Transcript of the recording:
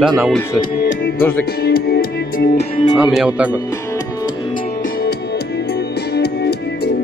Да, на улице дождик. А у меня вот так вот.